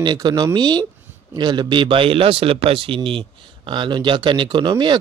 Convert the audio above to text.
Ekonomi ya, lebih baiklah selepas ini. Lonjakan ekonomi.